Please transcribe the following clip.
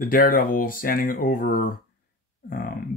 The Daredevil standing over